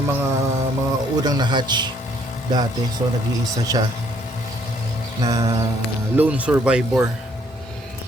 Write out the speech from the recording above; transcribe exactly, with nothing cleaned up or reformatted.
Mga mga unang na-hatch dati. So nag-iisa siya na lone survivor.